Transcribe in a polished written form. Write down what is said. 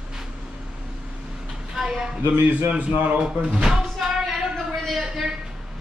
Hiya. The museum's not open? Oh, sorry, I don't know where they're.